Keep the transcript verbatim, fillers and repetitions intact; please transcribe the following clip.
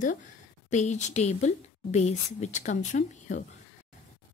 The page table base, which comes from here.